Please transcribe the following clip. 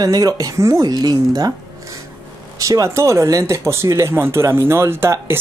En negro es muy linda. Lleva todos los lentes posibles, montura Minolta,